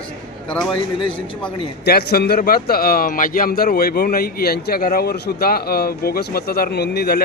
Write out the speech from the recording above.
करावा ही निलेशजींची मागणी आहे. त्याच संदर्भात माजी आमदार वैभव नाईक यांच्या घरावर सुद्धा बोगस मतदार नोंदणी झाल्या.